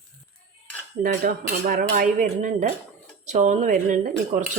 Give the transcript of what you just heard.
എന്താട്ടോ വറവായി വരുന്നുണ്ട്, ചോന്ന് വരുന്നുണ്ട്. ഇനി കുറച്ച്.